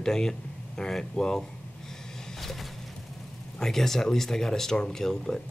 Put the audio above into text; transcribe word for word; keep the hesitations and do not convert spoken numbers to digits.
Dang it. Alright, well, I guess at least I got a storm kill, but